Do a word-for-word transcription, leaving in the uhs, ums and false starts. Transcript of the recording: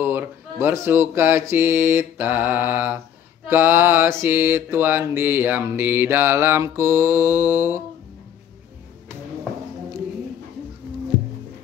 Bersuka cita, kasih Tuhan diam di dalamku.